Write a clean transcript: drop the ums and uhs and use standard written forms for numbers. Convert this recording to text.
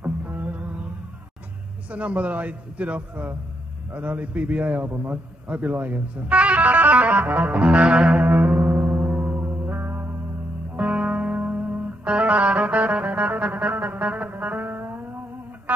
It's a number that I did off an early BBA album. I hope you like it. So.